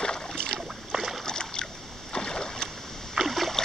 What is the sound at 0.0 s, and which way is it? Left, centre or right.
Boat, left.